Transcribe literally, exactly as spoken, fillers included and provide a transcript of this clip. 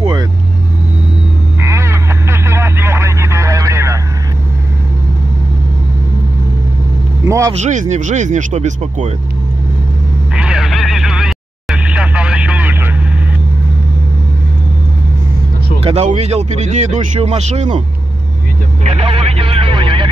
Беспокоит? Ну, то, что вас не мог найти долгое время. Ну а в жизни, в жизни что беспокоит? Нет, в жизни все заеб***ь, сейчас стало еще лучше. Когда увидел впереди идущую машину? Когда увидел Леню, я